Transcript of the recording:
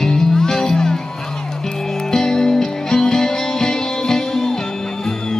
(no speech)